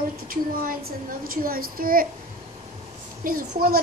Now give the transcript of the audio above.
With the two lines and the other two lines through it. It is a four-letter.